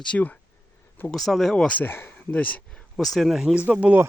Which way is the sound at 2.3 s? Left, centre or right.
Left.